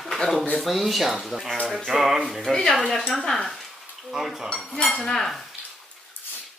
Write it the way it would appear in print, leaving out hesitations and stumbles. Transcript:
要懂得分享，知道。哎，叫那个。你要不要香肠？好吃。你要吃哪？